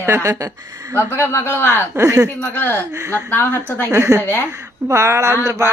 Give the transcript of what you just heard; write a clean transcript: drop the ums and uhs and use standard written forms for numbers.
ಒಬ್ಬರ ಮಗಳು, ಪ್ರೀತಿ ಮಗಳು, ಮತ್ ನಾವ್ ಹಚ್ಚದಂಗ ಇರ್ತೇವೆ. ಭಾಳ ಅಂದ್ರ.